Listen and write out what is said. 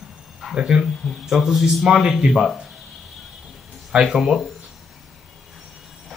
দেখেন যথেষ্ট স্মার্ট একটি bath, high commode.